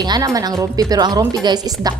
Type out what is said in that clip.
Nga naman ang rumpi, pero ang rumpi, guys, is.